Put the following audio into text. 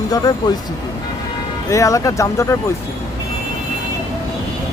যানজটের পরিস্থিতি, এই এলাকার যানজটের পরিস্থিতি।